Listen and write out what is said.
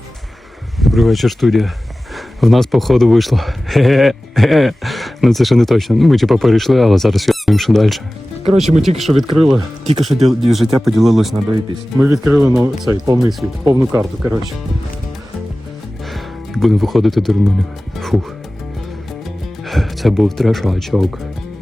Добрий вечір, студія. У нас, походу, вийшло. Хе-хе. Ну це ще не точно. Ну, ми типа перейшли, але зараз йдемо ще далі. Коротше, ми тільки що відкрили. Тільки що життя поділилось на до і після. Ми відкрили, ну, цей повний світ, повну карту, коротше. І будемо виходити до румунів. Фух. Це був трешачок.